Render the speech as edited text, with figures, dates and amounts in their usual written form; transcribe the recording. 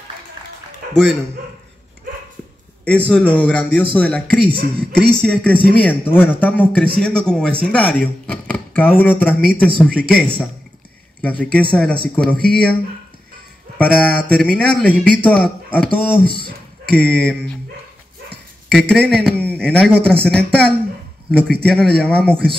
Bueno, eso es lo grandioso de la crisis. Crisis es crecimiento. Bueno, estamos creciendo como vecindario. Cada uno transmite su riqueza, la riqueza de la psicología. Para terminar, les invito a todos que creen en algo trascendental. Los cristianos le llamamos Jesús.